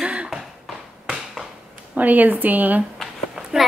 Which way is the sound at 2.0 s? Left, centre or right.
Right.